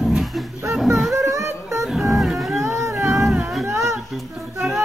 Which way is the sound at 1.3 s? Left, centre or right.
Right.